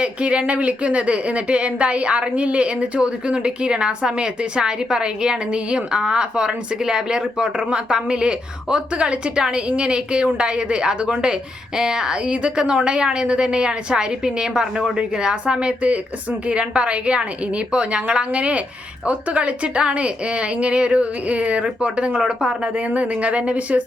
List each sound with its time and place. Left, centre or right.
0.0 s a woman's voice: right
22.9 s speech: right